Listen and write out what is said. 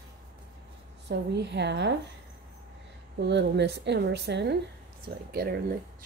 So we have little Miss Emerson. So I get her in the